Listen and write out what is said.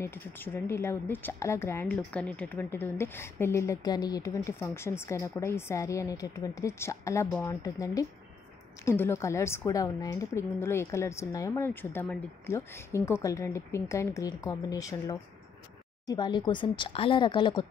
అనేటటువంటి చూడండి ఇలా ఉంది. చాలా గ్రాండ్ లుక్ అనేటటువంటిది ఉంది. పెళ్ళిళ్ళకి కానీ ఎటువంటి ఫంక్షన్స్కైనా కూడా ఈ శారీ అనేటటువంటిది చాలా బాగుంటుందండి. ఇందులో కలర్స్ కూడా ఉన్నాయండి. ఇప్పుడు ఇందులో ఏ కలర్స్ ఉన్నాయో మనం చూద్దామండి. ఇందులో ఇంకో కలర్ అండి, pink and green కాంబినేషన్లో. దివాళీ కోసం చాలా రకాల కొత్త